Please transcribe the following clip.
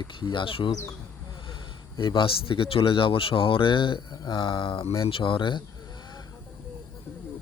দেখি আসুক। এই বাস থেকে চলে যাব শহরে, মেন শহরে।